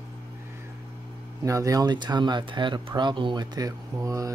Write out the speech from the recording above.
Now the only time I've had a problem with it was